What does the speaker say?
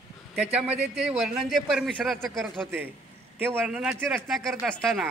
त्याच्यामध्ये ते वर्णन जे परमेश्वराचं करत होते, ते वर्णनाची रचना करत असताना.